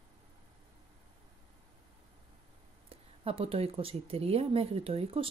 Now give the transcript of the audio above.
Από το 23 μέχρι το 20.